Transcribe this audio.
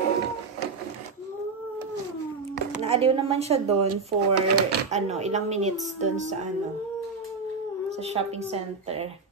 Naaliw naman siya doon for ano, ilang minutes doon sa ano, sa shopping center.